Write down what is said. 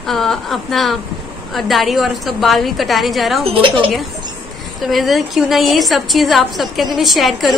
अपना दाढ़ी और सब बाल भी कटाने जा रहा हूँ, बहुत हो गया। तो मैंने सोचा क्यों ना ये सब चीज आप सबके अंदर मैं शेयर करूँ।